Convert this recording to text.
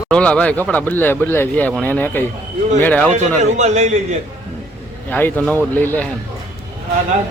ઓલા ભાઈ કપડા બદલાય બદલાય જાય, પણ એને કઈ મેળે આવતું નથી. રૂમાલ લઈ લેજે. હા, તો નવું જ લઈ લે ને.